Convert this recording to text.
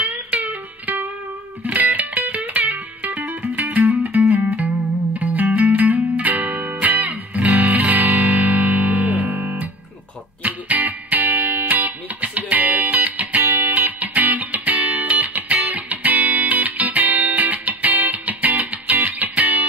ちょっとカッティング。ミックスです。